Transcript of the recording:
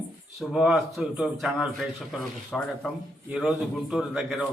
శుభవాస్తు YouTube channel ప్రేక్షకులకు స్వాగతం. ఈరోజు గుంటూరు దగ్గర.